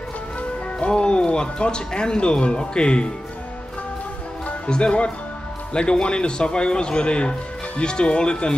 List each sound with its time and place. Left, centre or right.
0.4 s speech: left
4.5 s speech: left